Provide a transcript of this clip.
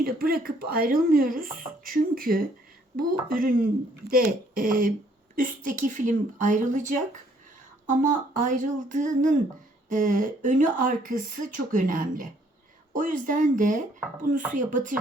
Bırakıp ayrılmıyoruz. Çünkü bu üründe üstteki film ayrılacak ama ayrıldığının önü arkası çok önemli. O yüzden de bunu suya batır.